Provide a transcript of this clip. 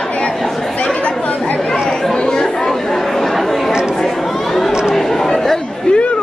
Same exact clothes every day. That's beautiful.